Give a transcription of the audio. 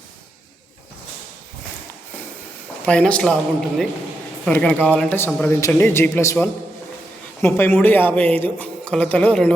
పైన స్లాబ్ ఉంటుంది. ఎవరికైనా కావాలంటే సంప్రదించండి. G+1, 33 55 కొలతలు. రెండు.